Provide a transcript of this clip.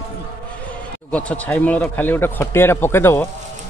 ଗଛ ଛାଇ ମୂଳର ଖାଲି ଗୋଟେ ଖଟିଆରେ ପକେଇଦେବ।